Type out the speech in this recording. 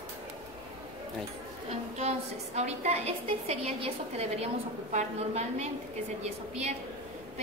Ahí. Entonces, ahorita este sería el yeso que deberíamos ocupar normalmente, que es el yeso piedra.